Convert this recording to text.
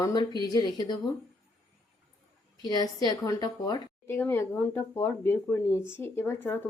Normal ফ্রিজে রেখে দেবো। ফিরে আসছি 1 ঘন্টা পর। এটাকে আমি 1 ঘন্টা পর বের করে নিয়েছি। এবার চলো।